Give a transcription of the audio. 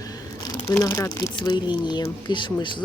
Виноград від своєї лінії кишмиш.